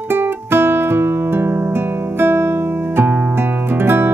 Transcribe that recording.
(no speech)